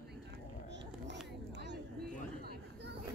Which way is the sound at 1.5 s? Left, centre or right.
Right.